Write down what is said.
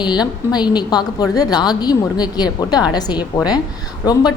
நம்ம இன்றைக்கி பார்க்க போகிறது ராகி முருங்கைக்கீரை போட்டு அடை செய்ய போகிறேன். ரொம்ப.